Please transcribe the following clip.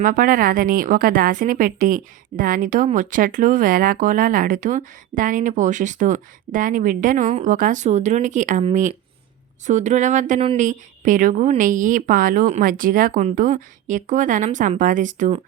శ్రమపడరాదని ఒక దాసిని పెట్టి దానితో ముచ్చట్లు వేలాకోలాలాడుతూ దానిని పోషిస్తూ దాని బిడ్డను ఒక శూద్రునికి అమ్మి శూద్రుల వద్ద నుండి పెరుగు, నెయ్యి, పాలు, మజ్జిగ కొంటూ ఎక్కువ ధనం సంపాదిస్తూ.